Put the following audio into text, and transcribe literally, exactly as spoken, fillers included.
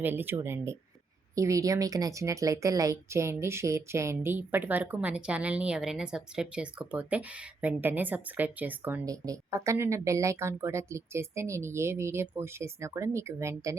వెళ్ళి చూడండి. ఈ వీడియో మీకు నచ్చినట్లయితే లైక్ చేయండి, షేర్ చేయండి. ఇప్పటి వరకు మన ఛానల్ని ఎవరైనా సబ్స్క్రైబ్ చేసుకోకపోతే వెంటనే సబ్స్క్రైబ్ చేసుకోండి. పక్కనున్న బెల్ ఐకాన్ కూడా క్లిక్ చేస్తే నేను ఏ వీడియో పోస్ట్ చేసినా కూడా మీకు వెంటనే.